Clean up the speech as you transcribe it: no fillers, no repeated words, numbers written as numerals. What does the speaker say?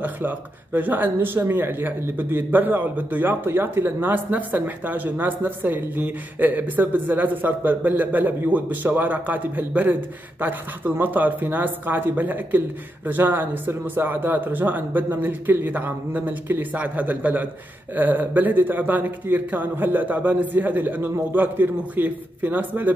أخلاق. رجاء من الجميع اللي بده يتبرع واللي بده يعطي، يعطي للناس نفسها المحتاجه، الناس نفسها اللي بسبب الزلازل صارت بلا بيوت، بالشوارع قاعدة بهالبرد، تحت المطر، في ناس قاعدة بلا اكل. رجاء يصير المساعدات، رجاء بدنا من الكل يدعم، بدنا من الكل يساعد هذا البلد. بلدي تعبان كثير كان وهلا تعبان زيادة لأنه الموضوع كثير مخيف، في ناس بلا.